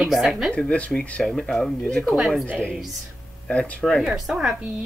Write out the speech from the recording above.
Back to this week's segment of Musical Wednesdays. That's right. We are so happy.